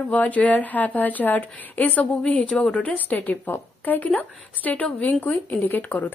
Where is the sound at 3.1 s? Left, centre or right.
Left.